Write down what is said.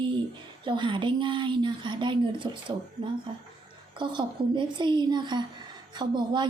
เราหาได้ง่ายนะคะ ได้เงินสดๆนะคะ ก็ขอบคุณ FC นะคะ เขาบอกว่า